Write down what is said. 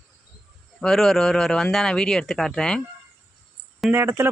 வருவார் வருவார், வந்தால் நான் வீடியோ எடுத்து காட்டுறேன். அந்த இடத்துல.